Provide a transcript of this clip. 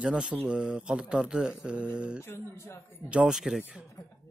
Жана ушул калдыктарды жабыш керек.